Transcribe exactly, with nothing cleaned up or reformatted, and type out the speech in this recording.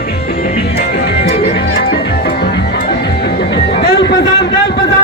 Del Pazan, Del Pazan.